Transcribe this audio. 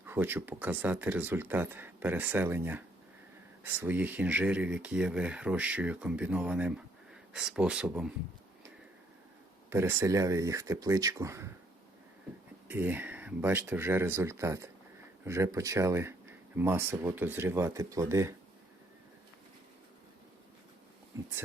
Хочу показати результат переселення своїх інжирів, які я вирощую комбінованим способом. Переселяв я їх в тепличку і бачите вже результат. Вже почали масово дозрівати плоди. Це